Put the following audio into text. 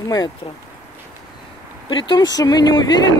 Метро. При том, что мы не уверены,